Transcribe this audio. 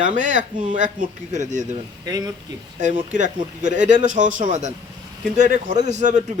গ্রামে এক মুটকি করে দিয়ে দেবেন। এই মুটকি, এই মুটকির এক মুটকি করে। এটা হলো সহজ সমাধান, কিন্তু এটা খরচ হিসাবে একটু।